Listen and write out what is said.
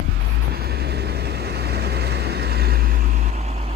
(no speech)